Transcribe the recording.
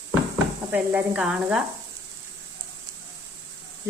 അപ്പോൾ എല്ലാവരും കാണുക.